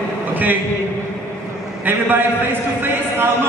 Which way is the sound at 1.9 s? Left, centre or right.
Right.